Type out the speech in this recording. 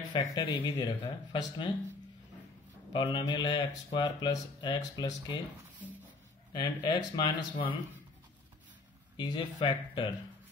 Factor ये भी दे रखा है। फर्स्ट में पॉलिनोमियल है x square plus x plus k and x minus 1 is a factor।